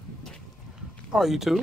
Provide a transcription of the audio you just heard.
All right, YouTube.